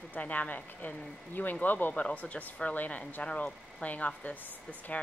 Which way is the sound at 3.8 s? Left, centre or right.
Left.